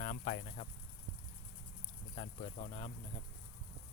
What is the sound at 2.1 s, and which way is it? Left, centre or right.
Speech, left.